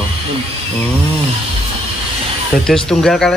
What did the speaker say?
Dados tunggal kalih.